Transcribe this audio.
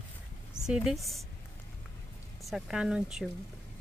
See this? It's a cannon tube.